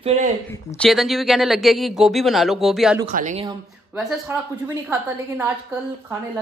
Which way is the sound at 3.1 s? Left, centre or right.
Right.